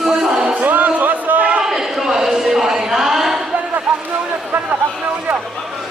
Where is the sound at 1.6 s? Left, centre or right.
Centre.